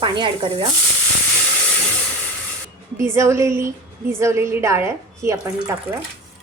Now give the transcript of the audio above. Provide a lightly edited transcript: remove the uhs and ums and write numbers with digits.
पाणी ॲड करूया. भिजवलेली डाळ आहे, ही आपण टाकूया.